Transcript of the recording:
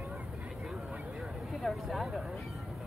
Look at our shadows.